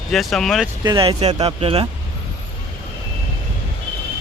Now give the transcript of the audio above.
ज्या समोरच तिथे जायचं आहे आता आपल्याला.